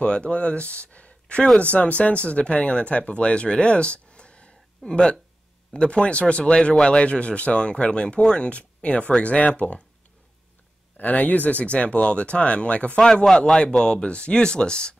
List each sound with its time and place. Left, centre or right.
0.0 s speech: left
11.0 s speech: left
13.3 s a man's voice: centre
13.6 s speech: left